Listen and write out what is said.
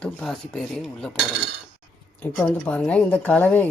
பாசிப்பயிரையும் உள்ளே போடணும். இப்போ வந்து பாருங்கள், இந்த கலவை.